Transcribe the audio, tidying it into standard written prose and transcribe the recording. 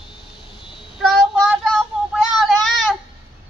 中国政府不要脸！